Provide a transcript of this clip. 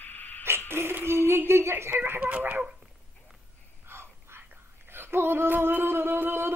Oh my god.